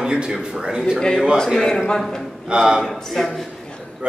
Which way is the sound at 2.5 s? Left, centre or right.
Centre.